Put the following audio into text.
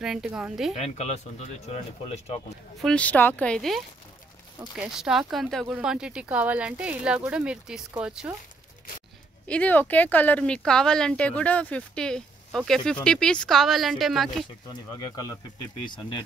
డిఫరెంట్గా ఉంది. 10 కలర్స్ ఉంటుంది చూడండి, ఫుల్ స్టాక్ ఉంది. ఫుల్ స్టాక్ ఇది. ఓకే, స్టాక్ అంతా కూడా క్వాంటిటీ కావాలంటే ఇలా కూడా మీరు తీసుకోవచ్చు. ఇది ఒకే కలర్ మీకు కావాలంటే కూడా 50, ఓకే, 50 పీస్ కావాలంటే మాకు ఒకే కలర్ 50 పీస్, 100.